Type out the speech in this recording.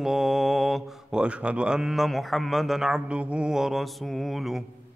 الله وأشهد أن محمدا عبده ورسوله.